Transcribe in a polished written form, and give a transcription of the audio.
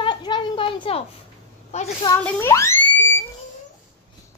Driving by himself? Why is it surrounding me?